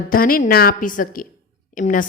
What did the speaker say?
બધાને ના આપી શકીએ. એમના.